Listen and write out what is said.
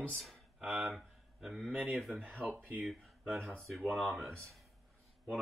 And many of them help you learn how to do one-armers.